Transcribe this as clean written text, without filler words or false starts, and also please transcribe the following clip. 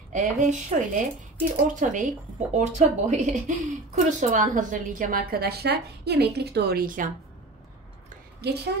Ve şöyle bir orta boy kuru soğan hazırlayacağım arkadaşlar. Yemeklik doğrayacağım. Geçen